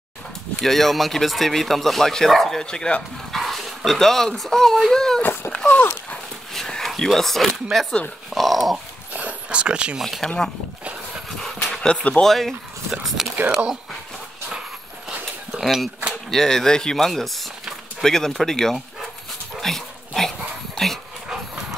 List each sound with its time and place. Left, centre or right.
0.6 s speech: centre
3.3 s speech: centre
5.2 s speech: left
5.5 s a sound: left
6.5 s a sound: centre
7.2 s speech: centre
8.3 s dog: centre
9.1 s a sound: right
10.0 s speech: centre
11.4 s a sound: centre
12.3 s speech: centre
15.5 s speech: centre
19.6 s dog: centre